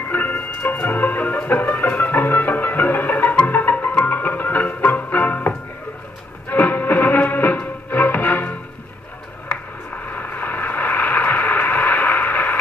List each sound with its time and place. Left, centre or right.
0.1 s music: left
6.5 s music: left
9.5 s a sound: left